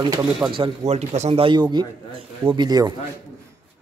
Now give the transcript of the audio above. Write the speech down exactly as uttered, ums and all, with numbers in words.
कमी पाकिस्तान की क्वालिटी पसंद आई होगी, वो भी ले आओ।